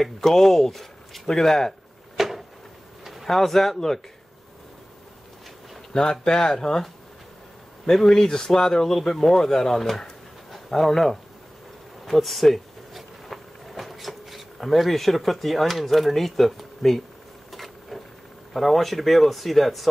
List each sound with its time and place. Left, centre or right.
0.0 s speech: centre
2.1 s a sound: centre
3.0 s vehicle: centre
3.3 s speech: centre
5.9 s speech: centre
7.9 s speech: centre
12.1 s a sound: centre
18.5 s speech: centre